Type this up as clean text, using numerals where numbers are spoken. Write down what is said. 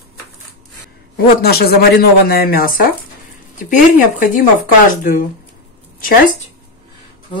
Вот наше замаринованное мясо. Теперь необходимо в каждую часть.